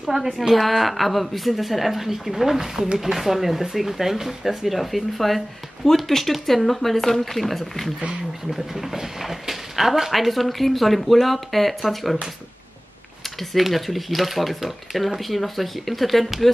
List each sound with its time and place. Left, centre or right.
0.4 s a woman's voice: centre
9.5 s a woman's voice: centre
13.5 s a woman's voice: centre